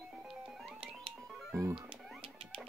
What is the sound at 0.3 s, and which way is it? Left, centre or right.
Music, centre.